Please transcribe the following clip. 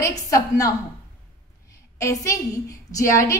एक सपना हो। ऐसे ही जेआरडी।